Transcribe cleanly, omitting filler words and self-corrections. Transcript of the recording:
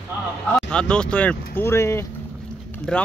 ہاں دوستو، ایہہ پورے ڈرم۔